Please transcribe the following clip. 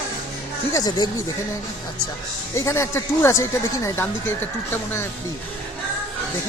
ঠিক আছে, দেখবি, দেখে নে। আচ্ছা, এইখানে একটা ট্যুর আছে, এটা দেখি না, ডান দিকে এটা ট্যুরটা মনে হয় ফ্রি, দেখি।